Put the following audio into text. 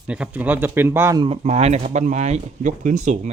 นี่ครับของเราจะเป็นบ้านไม้นะครับ บ้านไม้ยกพื้นสูง